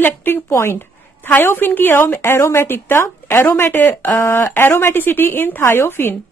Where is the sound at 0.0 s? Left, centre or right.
Left.